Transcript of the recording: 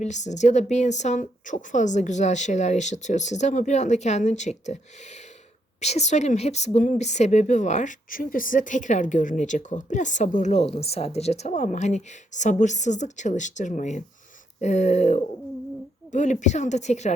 Ya da bir insan çok fazla güzel şeyler yaşatıyor size ama bir anda kendini çekti. Bir şey söyleyeyim mi? Hepsi bunun bir sebebi var. Çünkü size tekrar görünecek o. Biraz sabırlı olun sadece, tamam mı? Hani sabırsızlık çalıştırmayın. Böyle bir anda tekrar.